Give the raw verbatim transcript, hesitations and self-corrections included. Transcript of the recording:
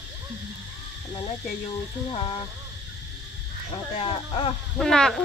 Mà nó chơi vô chú hà. Ờ. Nè.